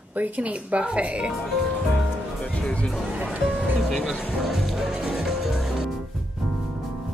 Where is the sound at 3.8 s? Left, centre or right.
Centre.